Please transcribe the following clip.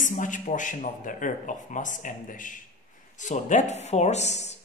Much portion of the earth of mass m dash. So that force